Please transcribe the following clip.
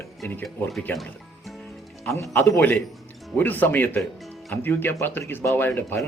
എനിക്ക് ഓർപ്പിക്കാനുള്ളത്. അതുപോലെ ഒരു സമയത്ത് അന്ത്യോക്യ പാത്രികീസ് ബാവായുടെ ഭരണ